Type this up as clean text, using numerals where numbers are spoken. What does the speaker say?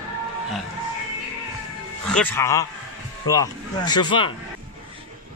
哎，喝茶是吧？对。吃饭。